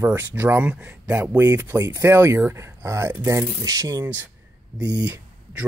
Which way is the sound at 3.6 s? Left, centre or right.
Right.